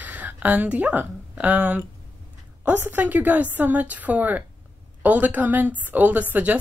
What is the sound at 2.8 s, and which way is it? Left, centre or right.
A woman's voice, right.